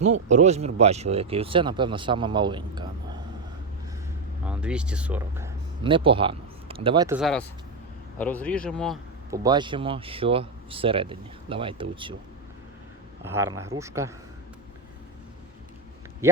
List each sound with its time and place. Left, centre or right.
0.0 s speech: right
4.4 s speech: centre
5.8 s speech: centre
7.2 s speech: centre
9.3 s speech: centre
13.2 s speech: centre
16.2 s speech: centre